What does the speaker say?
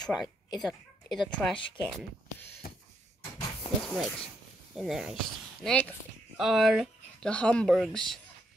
Is a trash can. This makes nice. Next are the hamburgers.